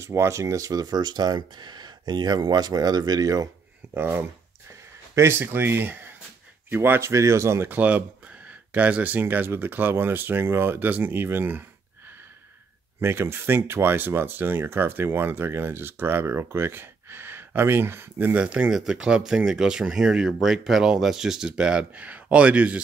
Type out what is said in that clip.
Watching this for the first time and you haven't watched my other video, basically, if you watch videos on the club, guys, I've seen guys with the club on their steering wheel, it doesn't even make them think twice about stealing your car. If they want it, they're going to just grab it real quick. I mean, and the thing that the club thing that goes from here to your brake pedal, that's just as bad. All they do is just